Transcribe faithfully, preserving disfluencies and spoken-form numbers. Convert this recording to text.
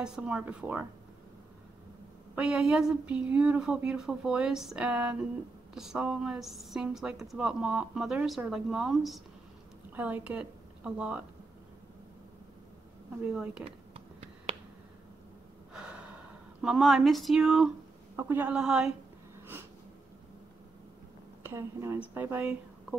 Somewhere before. But yeah, he has a beautiful, beautiful voice, and the song is seems like it's about mo- mothers or like moms. I like it a lot. I really like it. Mama, I miss you. Aku jeclahay. Okay, anyways, bye bye.